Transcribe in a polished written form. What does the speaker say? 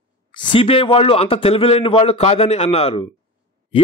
CBI వాళ్లు అంత తెలివిలేని వాళ్లు కాదని అన్నారు.